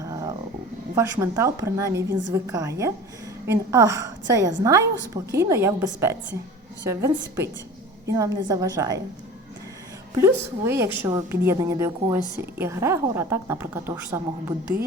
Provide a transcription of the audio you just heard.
Ваш ментал, принаймні, він звикає. Він, ах, це я знаю, спокійно, я в безпеці. Все, він спить, він вам не заважає. Плюс ви, якщо під'єднані до якогось егрегора, так, наприклад, того ж самого.